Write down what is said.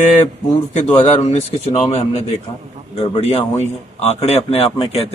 पूर्व के 2019 के चुनाव में हमने देखा गड़बड़ियां हुई हैं, आंकड़े अपने आप में कहते।